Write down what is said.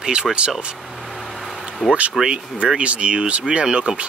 Pays for itself. It works great, very easy to use. Really have no complaints.